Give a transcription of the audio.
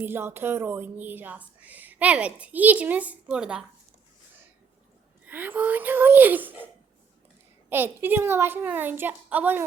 Simülatör oynayacağız. Evet, Yiğitimiz burada. Abone olun. Evet, videomuza başlamadan önce abone